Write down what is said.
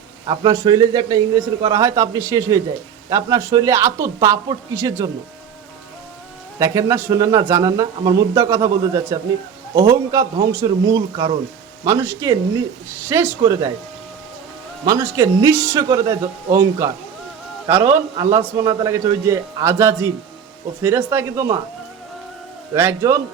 আপনার শরীরে যদি একটা ইঞ্জেকশন করা হয় তা আপনি শেষ হয়ে যায়। তা আপনার শরীরে এত দাপট কিসের জন্য? দেখেন না, শোনেন না, জানেন না। আমার মুদ্রা কথা বলতে যাচ্ছি। আপনি অহংকার ধ্বংসের মূল কারণ, মানুষকে শেষ করে দেয়, মানুষকে নিঃস্ব করে দেয় অহংকার। কারণ আল্লাহ সুবহানাহু ওয়া তাআলা ওই যে আজাজিল, ও ফেরেশতা কিন্তু না, ও একজন।